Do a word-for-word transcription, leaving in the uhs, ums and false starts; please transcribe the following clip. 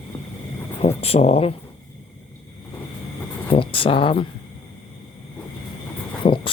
หกสอง หกสาม หก